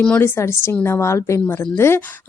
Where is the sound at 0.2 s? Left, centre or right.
Left.